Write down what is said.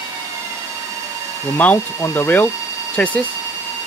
We'll mount on the rail chassis.